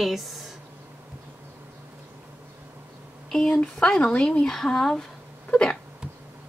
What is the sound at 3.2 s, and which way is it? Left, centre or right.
Speech, centre.